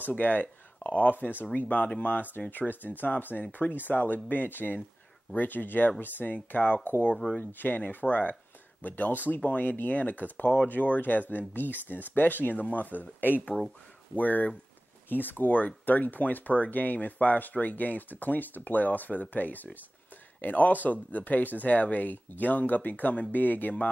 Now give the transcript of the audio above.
Also got an offensive rebounding monster in Tristan Thompson, and pretty solid bench in Richard Jefferson, Kyle Korver, and Channing Frye. But don't sleep on Indiana because Paul George has been beasting, especially in the month of April, where he scored 30 points per game in 5 straight games to clinch the playoffs for the Pacers. And also, the Pacers have a young up-and-coming big in